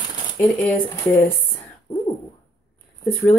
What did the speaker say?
It is this, ooh, this really